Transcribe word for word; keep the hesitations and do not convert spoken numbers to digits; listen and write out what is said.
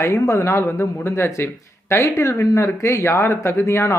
ஐம்பது நாள் வந்து முடிஞ்சாச்சு. டைட்டில் வின்னருக்கு யார் தகுதியான?